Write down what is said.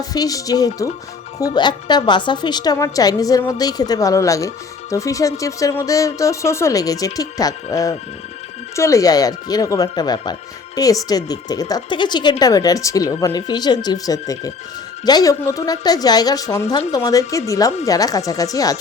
Fish যেহেতু খুব একটা বাসা ফিশটা আমার চাইনিজের মধ্যেই খেতে ভালো লাগে, তো ফিশ অ্যান্ড চিপসের মধ্যে তো সোসো লেগেছে, ঠিকঠাক চলে যায় আর কি, এরকম একটা ব্যাপার টেস্টের দিক থেকে। তার থেকে চিকেনটা বেটার ছিল, মানে ফিশ অ্যান্ড চিপসের থেকে। যাই হোক, নতুন একটা জায়গার সন্ধান তোমাদেরকে দিলাম যারা কাছাকাছি আছো।